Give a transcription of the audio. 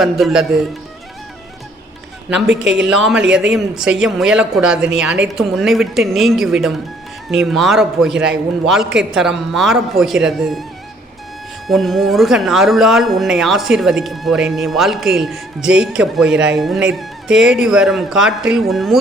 வந்துள்ளது. நம்பிக்கை இல்லாமல் எதையும் செய்ய முயலக்கூடாது. நீ அனைத்தும் உன்னை விட்டு நீங்கிவிடும். நீ மாறப்போகிறாய். உன் வாழ்க்கை தரம் மாறப்போகிறது. உன் முருகன் அருளால் உன்னை ஆசீர்வதிக்கப் போகிறேன். நீ வாழ்க்கையில் ஜெயிக்கப் போகிறாய். உன்னை தேடி வரும் காற்றில் உன்.